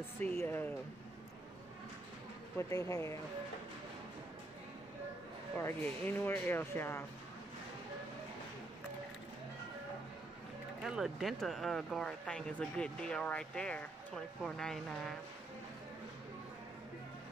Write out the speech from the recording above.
See what they have. Or I get anywhere else, y'all. That little Denta guard thing is a good deal right there. $24.99.